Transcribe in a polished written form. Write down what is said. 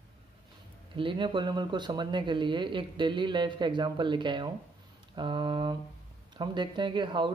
Linear polynomial को समझने के लिए एक डेली लाइफ का एग्जांपल लेके आया हूँ। हम देखते हैं कि हाउ